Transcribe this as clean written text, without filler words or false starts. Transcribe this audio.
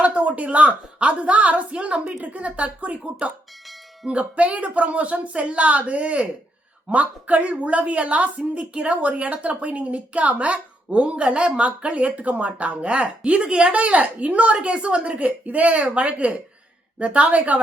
காலத்தை ஓட்டிடலாம். அதுதான் அரசியல் நம்பிட்டு இருக்கு இந்த தற்குறி கூட்டம். இங்க பெய்டு ப்ரமோஷன் செல்லாது. மக்கள் உளவியலா சிந்திக்கிற ஒரு இடத்துல போய் நீங்க நிக்காம உங்களை மக்கள் ஏத்துக்க மாட்டாங்க. இதுக்கு இடையில இன்னொரு கேஸ் வந்திருக்கு. இதே வழக்கு, இந்த தவெக.